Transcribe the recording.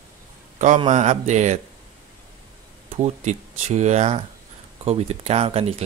ก็มาอัปเดต ผู้ติดเชื้อโควิด-19 กันอีก